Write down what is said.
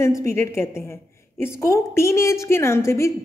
Period कहते हैं। इसको टीन एज के नाम से भी